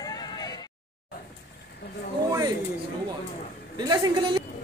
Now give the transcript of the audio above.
Ui. Lila sing kele.